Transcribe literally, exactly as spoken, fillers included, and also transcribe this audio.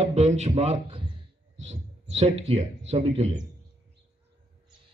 Benchmark set किया सभी के लिए।